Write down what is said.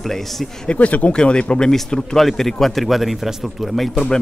Complessi, e questo è comunque uno dei problemi strutturali per quanto riguarda le infrastrutture, ma il problema